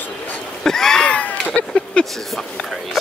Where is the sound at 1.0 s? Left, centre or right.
Left.